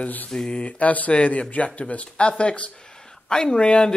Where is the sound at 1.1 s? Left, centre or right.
Left.